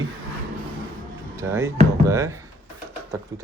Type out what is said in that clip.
Tutaj nowe. Tak tutaj.